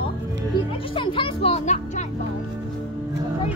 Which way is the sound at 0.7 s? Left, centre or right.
Centre.